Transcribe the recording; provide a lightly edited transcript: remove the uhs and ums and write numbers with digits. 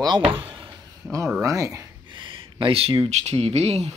All right. Nice huge TV.